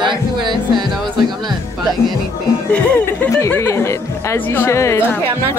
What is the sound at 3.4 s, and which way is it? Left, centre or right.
A woman's voice, left.